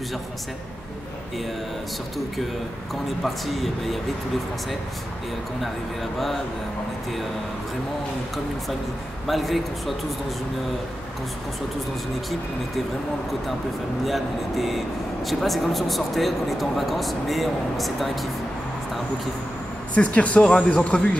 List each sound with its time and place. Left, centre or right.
3.3 s speech: centre
9.3 s speech: centre
14.0 s speech: centre
19.9 s speech: left